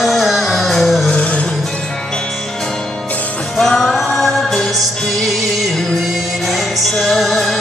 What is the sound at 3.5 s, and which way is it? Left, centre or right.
Music, centre.